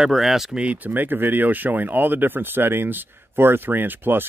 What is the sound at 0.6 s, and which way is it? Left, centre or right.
Speech, right.